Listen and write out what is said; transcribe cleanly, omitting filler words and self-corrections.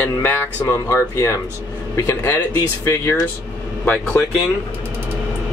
And maximum RPMs. We can edit these figures by clicking.